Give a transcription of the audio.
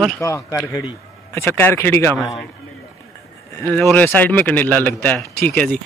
कैरखेड़ी। अच्छा, कैरखेड़ी गांव है और साइड में कनेला लगता है। ठीक है जी।